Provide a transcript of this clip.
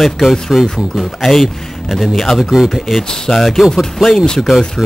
Go through from Group A, and in the other group it's Guildford Flames who go through.